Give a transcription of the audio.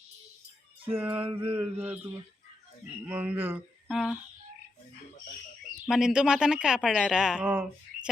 మంగ. మన హిందూ మతాన్ని కాపాడారా?